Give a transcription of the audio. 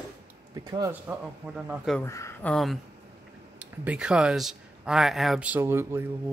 Because, uh-oh, what did I knock over? Because I absolutely